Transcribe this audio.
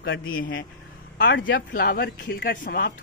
कर दिए हैं। और जब फ्लावर खिलकर समाप्त।